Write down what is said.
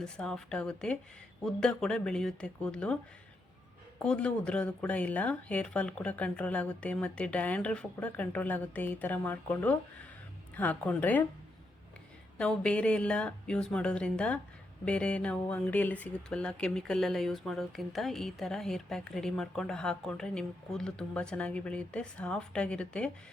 Soft ಆಗುತ್ತೆ, ಉದ್ದ ಕೂಡ ಬೆಳೆಯುತ್ತೆ ಕೂದಲು. ಕೂದಲು ಉದುರೋದು ಕೂಡ ಇಲ್ಲ, ಹೇರ್ ಫಾಲ್ ಕೂಡ ಕಂಟ್ರೋಲ್ ಆಗುತ್ತೆ ಮತ್ತು ಡ್ಯಾಂಡ್ರಫು ಕೂಡ ಕಂಟ್ರೋಲ್ ಆಗುತ್ತೆ. ಈ ಥರ ಮಾಡಿಕೊಂಡು ಹಾಕ್ಕೊಂಡ್ರೆ. ನಾವು ಬೇರೆ ಎಲ್ಲ ಯೂಸ್ ಮಾಡೋದ್ರಿಂದ, ಬೇರೆ ನಾವು ಅಂಗಡಿಯಲ್ಲಿ ಸಿಗುತ್ತವಲ್ಲ ಕೆಮಿಕಲ್ಲೆಲ್ಲ ಯೂಸ್ ಮಾಡೋದಕ್ಕಿಂತ ಈ ಥರ hair pack ready ಮಾಡ್ಕೊಂಡು ಹಾಕ್ಕೊಂಡ್ರೆ ನಿಮ್ಮ ಕೂದಲು ತುಂಬ ಚೆನ್ನಾಗಿ ಬೆಳೆಯುತ್ತೆ, ಸಾಫ್ಟಾಗಿರುತ್ತೆ.